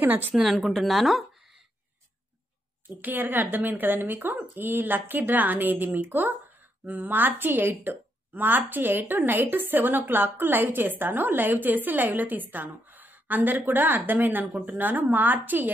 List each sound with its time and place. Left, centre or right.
0.5 s speech: centre
3.0 s a woman's voice: right